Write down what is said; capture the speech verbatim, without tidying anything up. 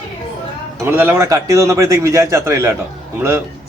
നമ്മളിതെല്ലാം കൂടെ കട്ട് ചെയ്ത് വന്നപ്പോഴത്തേക്ക് വിചാരിച്ച അത്രയില്ല കേട്ടോ. നമ്മൾ.